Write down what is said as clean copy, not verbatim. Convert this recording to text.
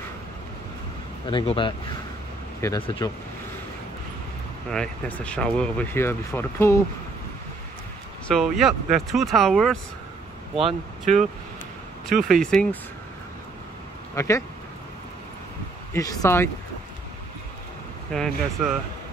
And then go back. Okay, that's a joke. Alright, there's a shower over here before the pool. So yep, there's two towers. 1, 2, two facings. Okay. Each side. And there's a